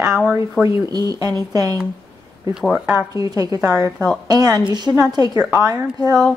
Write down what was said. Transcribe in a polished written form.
Hour before you eat anything, after you take your thyroid pill. And you should not take your iron pill.